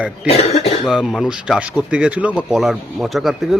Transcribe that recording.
একটি মানুষ চাষ করতে গেছিল বা কলার মোচা কাটতে গেছিল।